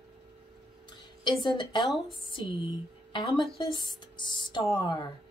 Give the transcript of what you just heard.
Is an LC amethyst star.